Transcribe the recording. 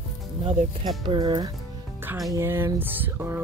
Another pepper, cayennes, or